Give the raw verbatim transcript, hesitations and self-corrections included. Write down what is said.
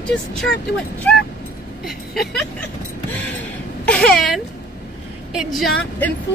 Just chirped, it went chirp. And it jumped and flew.